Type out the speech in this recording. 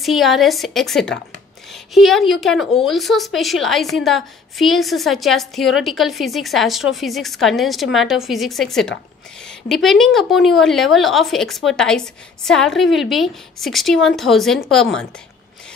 CRS, etc. Here you can also specialize in the fields such as theoretical physics, astrophysics, condensed matter physics, etc. Depending upon your level of expertise, salary will be 61,000 per month.